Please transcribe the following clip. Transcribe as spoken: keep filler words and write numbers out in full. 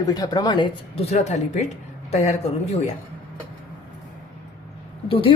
थालीपीठाप्रमाणेच दुसरं थालीपीठ तयार करून घेऊया. दुधी.